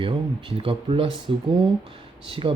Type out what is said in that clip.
B가 플러스고 C가